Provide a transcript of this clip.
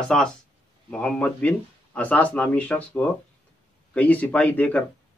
असास, मोहम्मद बिन असास नामी शख्स को कई सिपाही देकर।